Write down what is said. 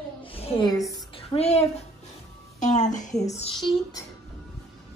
His crib and his sheet.